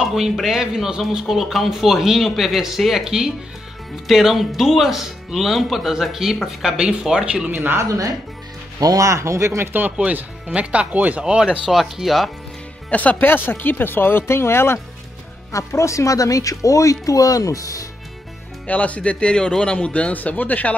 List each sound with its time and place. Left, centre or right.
0.0 s speech: centre
6.8 s speech: centre
7.5 s speech: right
9.0 s speech: right
9.6 s speech: right
10.5 s speech: right
11.7 s speech: centre
12.9 s speech: left
14.2 s speech: left
15.5 s speech: left
18.7 s a man's voice: left